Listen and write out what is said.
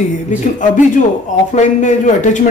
है, लेकिन अभी जो ऑफलाइन में जो अटैचमेंट।